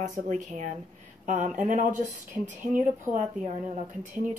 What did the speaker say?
Possibly can. And then I'll just continue to pull out the yarn, and I'll continue